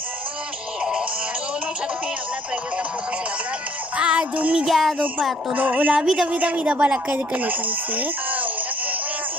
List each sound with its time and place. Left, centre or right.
3.9 s music: right
4.6 s music: centre
5.5 s a woman's voice: right
5.9 s speech: centre
6.2 s speech: right